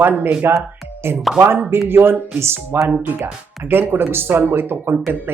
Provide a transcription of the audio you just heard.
1 mega and 1 billion is 1 giga. Again, kung nagustuhan mo itong content na